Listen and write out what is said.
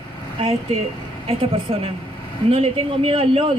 A esta persona. No le tengo miedo al odio.